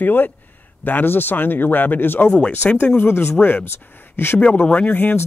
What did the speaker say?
Feel it? That is a sign that your rabbit is overweight. Same thing with his ribs. You should be able to run your hands